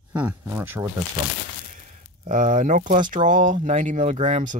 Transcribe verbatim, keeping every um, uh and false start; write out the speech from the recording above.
Hmm, I'm not sure what that's from. Uh, no cholesterol, ninety milligrams of